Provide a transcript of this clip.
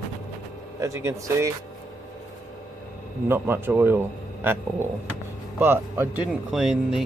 As you can see, not much oil at all. But I didn't clean the